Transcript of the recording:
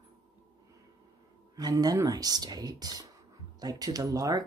And then my state, like to the lark.